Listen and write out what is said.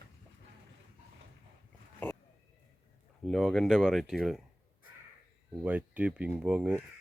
ലോകന്റെ വെറൈറ്റികൾ white, ping pong.